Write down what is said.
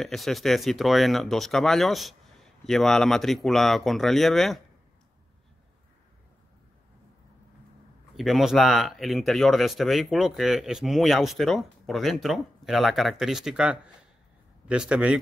Es este Citroën 2 caballos, lleva la matrícula con relieve. Y vemos el interior de este vehículo, que es muy austero por dentro, era la característica de este vehículo.